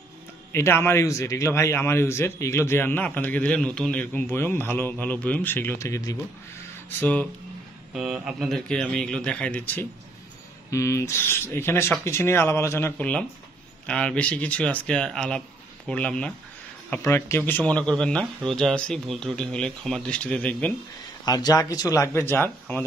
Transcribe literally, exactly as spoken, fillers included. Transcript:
এটা আমার ইউজের, এগুলো ভাই আমার ইউজের, এগুলো দেওয়ার না, আপনাদেরকে দিলে নতুন এরকম বয়ম, ভালো ভালো বয়ম সেগুলো থেকে দিব। সো আপনাদেরকে আমি এগুলো দেখাই দিচ্ছি। এখানে সব কিছু নিয়ে আলাপ আলোচনা করলাম, আর বেশি কিছু আজকে আলাপ করলাম না। আপনারা কেউ কিছু মনে করবেন না, রোজা আছি, ভুল ত্রুটি হলে ক্ষমা দৃষ্টিতে দেখবেন। আর যা কিছু লাগবে যার আমাদের।